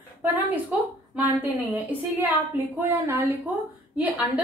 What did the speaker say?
पर हम इसको मानते नहीं है, इसीलिए आप लिखो या ना लिखो, ये।